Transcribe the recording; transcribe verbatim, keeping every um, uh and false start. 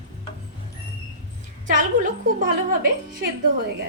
চালগুলো খুব ভালোভাবে সেদ্ধ হয়ে গেছে।